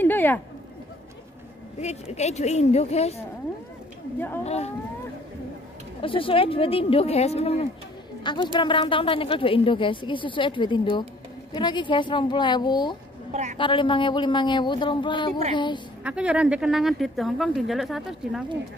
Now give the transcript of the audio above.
Indo ya? Iki kayak duit Indo, guys. Ya Allah. Oh, susuke duit Indo, guys. Meneng. Aku wis pirang-pirang tahun ra nyekel duit Indo, guys. Iki susuke duit Indo. Piro iki, guys? 20.000. Karo 5.000, 5.000, 30.000, guys. Aku ya ora ndek kenangan di Hongkong di njaluk 100 dinaku.